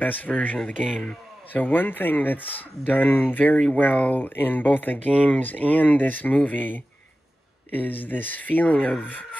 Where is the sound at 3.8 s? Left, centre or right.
Left.